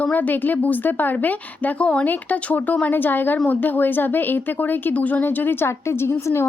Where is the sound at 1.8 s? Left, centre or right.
Left.